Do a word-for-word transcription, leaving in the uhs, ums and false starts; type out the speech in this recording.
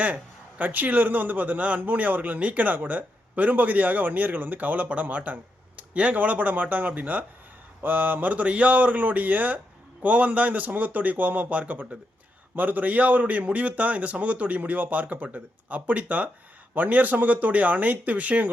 கட்சியிலிருந்து வந்து பார்த்தீங்கன்னா அன்புமணி அவர்களை நீக்கினா கூட பெரும்பகுதியாக வன்னியர்கள் வந்து கவலைப்பட மாட்டாங்க. ஏன் கவலைப்பட மாட்டாங்க அப்படின்னா, மருத்துவர் ஐயா அவர்களுடைய கோபம் தான் இந்த சமூகத்துடைய கோபமாக பார்க்கப்பட்டது. மருத்துவர் ஐயா அவருடைய முடிவு தான் இந்த சமூகத்துடைய முடிவாக பார்க்கப்பட்டது. அப்படித்தான் வன்னியர் சமூகத்துடைய அனைத்து விஷயங்களும்.